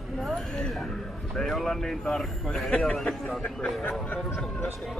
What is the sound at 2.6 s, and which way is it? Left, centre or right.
Speech, left.